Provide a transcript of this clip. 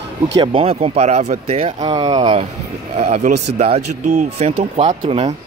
O que é bom é comparável até a velocidade do Phantom 4, né?